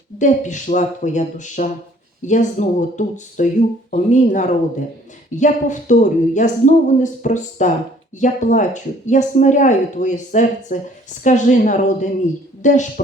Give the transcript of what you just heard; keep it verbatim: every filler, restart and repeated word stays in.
Де пішла твоя душа? Я знову тут стою, о мій народе. Я повторюю, я знову неспроста. Я плачу, я смиряю твоє серце. Скажи, народе мій, де ж